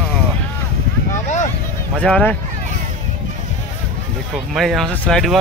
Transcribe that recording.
मज़ा आ रहा है। देखो मैं यहाँ से स्लाइड हुआ।